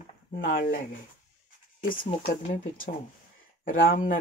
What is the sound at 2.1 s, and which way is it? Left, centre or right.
Speech, left.